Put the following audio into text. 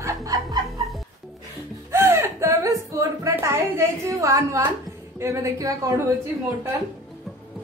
ତ ଏବେ ସ୍କୋର ପୁରା ଟାଇ ହେଇଯାଇଛି 1-1। ଏବେ ଦେଖିବା କଣ ହଉଛି, ମୋ ଟର୍ନ।